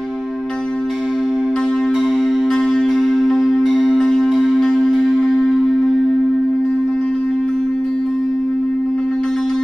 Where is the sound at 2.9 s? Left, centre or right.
Centre.